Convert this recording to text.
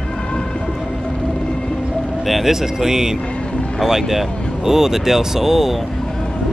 Damn, this is clean. I like that. Oh, the Del Sol.